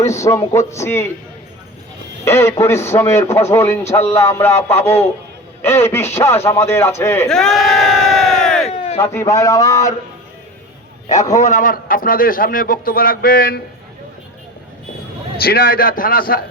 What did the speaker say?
পরিশ্রম করছি, এই পরিশ্রমের ফসল ইনশাল্লাহ আমরা পাবো, এই বিশ্বাস আমাদের আছে। সাথী ভাইরা আমার, এখন আমার আপনাদের সামনে বক্তব্য রাখবেন ঝিনাইদহ থানা।